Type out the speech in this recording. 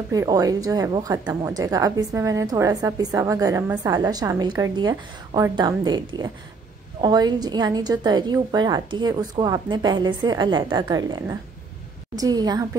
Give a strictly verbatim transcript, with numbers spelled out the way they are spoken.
फिर ऑयल जो है वो ख़त्म हो जाएगा। अब इसमें मैंने थोड़ा सा पिसा हुआ गरम मसाला शामिल कर दिया और दम दे दिया। ऑयल यानी जो तरी ऊपर आती है उसको आपने पहले से अलहदा कर लेना। जी यहाँ पे।